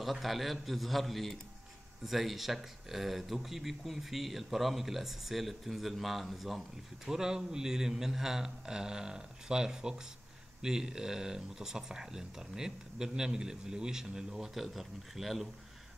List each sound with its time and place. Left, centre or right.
0.0 s speech: centre
7.1 s speech: centre